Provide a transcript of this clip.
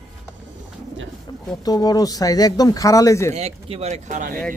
কত বড় সাইজ, একদম খাড়া লেজের। একেবারে খাড়া।